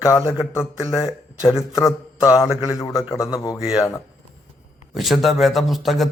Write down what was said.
കാലഘട്ടത്തിലെ ചരിത്രത്താളുകളിലൂടെ കടന്നു പോവുകയാണ്. വിശുദ്ധ വേദപുസ്തക.